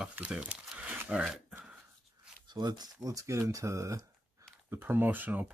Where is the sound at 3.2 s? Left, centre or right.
Right.